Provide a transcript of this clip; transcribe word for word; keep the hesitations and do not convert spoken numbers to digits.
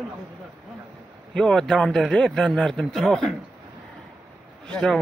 Yo, devam dedi, ben verdim. Yok. İşte.